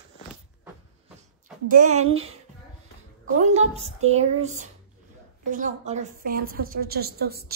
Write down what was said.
Then, going upstairs, there's no other fans, there's just those two.